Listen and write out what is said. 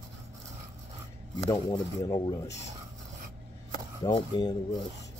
You don't want to be in a rush. Don't be in a rush.